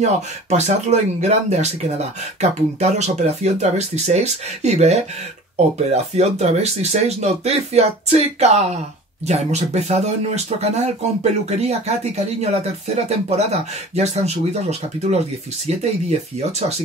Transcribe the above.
Pasarlo en grande, así que nada, que apuntaros Operación Travesti 6 y ve Operación Travesti 6 Noticias, chica. Ya hemos empezado en nuestro canal con Peluquería Katy, cariño, la tercera temporada. Ya están subidos los capítulos 17 y 18, así